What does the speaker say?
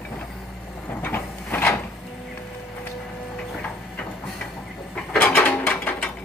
(no speech)